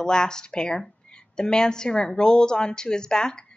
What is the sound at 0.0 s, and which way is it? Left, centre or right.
A woman's voice, centre.